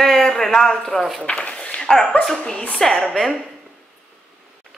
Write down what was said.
R, l'altro. Allora, questo qui serve.